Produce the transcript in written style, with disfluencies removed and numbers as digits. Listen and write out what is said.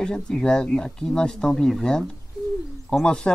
A gente vê, aqui nós estamos vivendo como você.